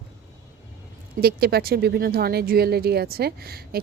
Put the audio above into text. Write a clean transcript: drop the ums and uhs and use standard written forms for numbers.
দেখতে পাচ্ছেন বিভিন্ন ধরনের জুয়েলারি আছে।